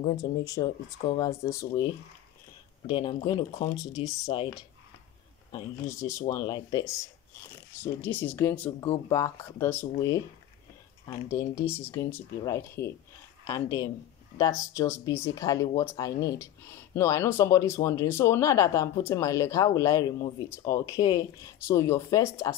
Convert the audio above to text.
I'm going to make sure it covers this way. Then I'm going to come to this side and use this one like this. So this is going to go back this way, and then this is going to be right here. And then that's just basically what I need. No, I know somebody's wondering, so now that I'm putting my leg, how will I remove it? Okay, so your first